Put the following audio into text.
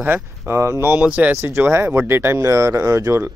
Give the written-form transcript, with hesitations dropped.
है। नॉर्मल से ऐसी जो है वो डे टाइम जो।